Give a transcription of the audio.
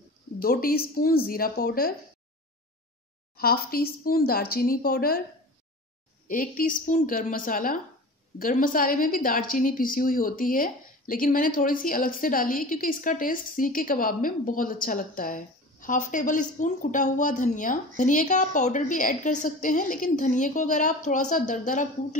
2 teaspoon ज़ीरा powder, half teaspoon दालचीनी powder, 1 teaspoon गरम मसाला। गरम मसाले में भी दालचीनी पिसी हुई होती है, लेकिन मैंने थोड़ी सी अलग से डाली है क्योंकि इसका टेस्ट सीख के कबाब में बहुत अच्छा लगता है। Half table spoon कुटा हुआ धनिया। धनिया का आप पाउडर भी ऐड कर सकते हैं, लेकिन धनिया को अगर आप थोड़ा सा दरदरा कूट